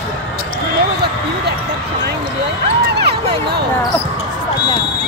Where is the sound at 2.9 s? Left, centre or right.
Right.